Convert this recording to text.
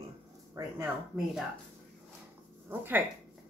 Right now, made up. Okay.